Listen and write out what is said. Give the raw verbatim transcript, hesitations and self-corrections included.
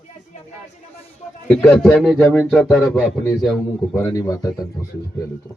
ગથિયાની જમીન છો તારા બાપની છે? હું કુપારાની માતા તને પૂછું છું પેલું તો.